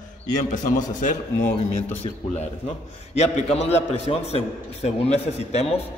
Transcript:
Y empezamos a hacer movimientos circulares, ¿no? Y aplicamos la presión según necesitemos.